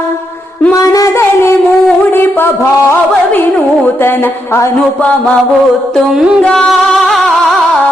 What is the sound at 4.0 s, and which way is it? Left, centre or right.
Music, left.